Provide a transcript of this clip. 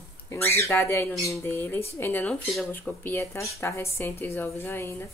Tem novidade aí no ninho deles. Eu ainda não fiz a ovoscopia, tá? Tá recente os ovos ainda.